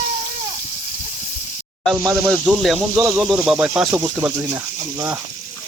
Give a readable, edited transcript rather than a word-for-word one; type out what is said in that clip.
আর মাঝে মাঝে জ্বললে এমন জ্বলা জ্বললো রে বাবা, পাশেও বুঝতে পারতেছি না। আল্লাহ।